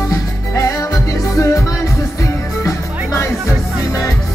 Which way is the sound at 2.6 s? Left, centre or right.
Left.